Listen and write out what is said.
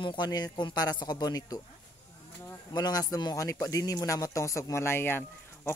Mungkoni kumpara so kobon itu. Molongas do mungkoni po dini muna motong sog molayan.